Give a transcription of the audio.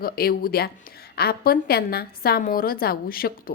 येऊ द्या, आपण त्यांना सामोरं जाऊ शकतो.